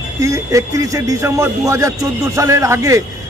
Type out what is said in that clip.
31শে December 2014 সালের আগে।